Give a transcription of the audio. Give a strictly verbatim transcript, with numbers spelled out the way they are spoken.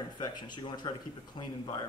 Infection. So you want to try to keep a clean environment.